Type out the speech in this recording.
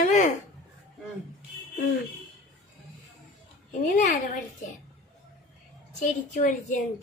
ഇനി നേരെ പഠിച്ചേ, ശരിച്ചു പഠിച്ചേ.